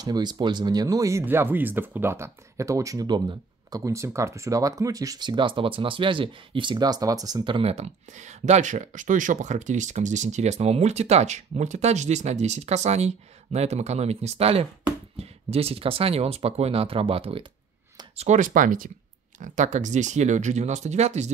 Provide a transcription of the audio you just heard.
Использования, ну и для выездов куда-то. Это очень удобно. Какую-нибудь сим-карту сюда воткнуть и всегда оставаться на связи и всегда оставаться с интернетом. Дальше, что еще по характеристикам здесь интересного? Мультитач. Мультитач здесь на 10 касаний. На этом экономить не стали. 10 касаний он спокойно отрабатывает. Скорость памяти. Так как здесь Helio G99, здесь